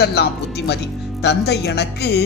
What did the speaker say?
எல்லாம் புத்திமதி. தந்தை எனக்கு.